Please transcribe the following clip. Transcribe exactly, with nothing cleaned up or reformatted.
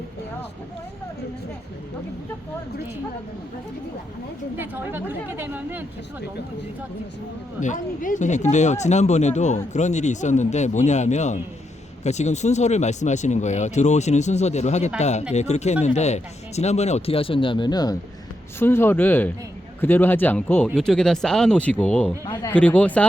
개봉했나 그랬는데 여기 무조건 그렇지만 근데 저희가 그렇게 되면은 개수가 너무 늦어지고. 네. 선생님, 근데요, 지난번에도 그런 일이 있었는데 뭐냐 하면, 그러니까 지금 순서를 말씀하시는 거예요. 들어오시는 순서대로 하겠다. 맞습니다. 예, 그렇게 했는데, 지난번에 어떻게 하셨냐면은 순서를 네. 그대로 하지 않고 이쪽에다 쌓아 놓으시고, 맞아요. 그리고 쌓아